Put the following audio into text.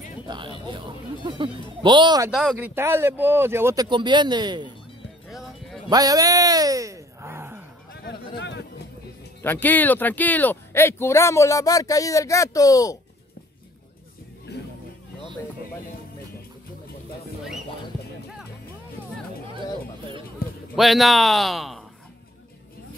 Ay, Dios. Vos andaba a gritarle, vos, si a vos te conviene. Vaya, ve. Tranquilo, tranquilo. Ey, cubramos la barca ahí del gato. Buena.